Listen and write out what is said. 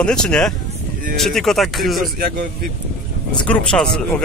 Czy nie? Czy tylko tak Tylko ja go z grubsza?